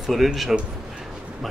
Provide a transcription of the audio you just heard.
Footage of my